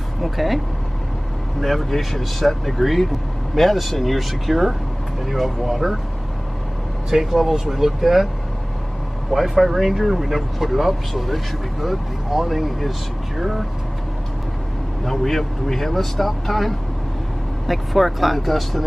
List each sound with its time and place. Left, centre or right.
0.2 s speech: centre
1.6 s speech: centre
7.1 s speech: centre
9.3 s speech: centre
15.0 s speech: centre